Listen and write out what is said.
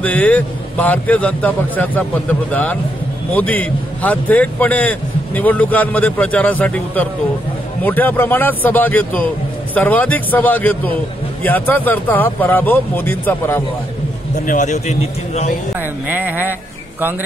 भारतीय जनता पक्षाचा पंतप्रधान मोदी हा थेटपणे निवडणुकांमध्ये प्रचारासाठी उतरतो, मोठ्या प्रमाणात सभा घेतो, सर्वाधिक सभा घेतो. याचाच अर्थ हा पराभव मोदींचा पराभव आहे. धन्यवाद. हे होते नितीन राऊत. मैं है कांग्रेस.